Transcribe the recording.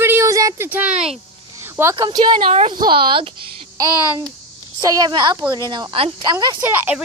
Videos at the time. Welcome to another vlog, and so you haven't uploaded. No, I'm gonna say that every.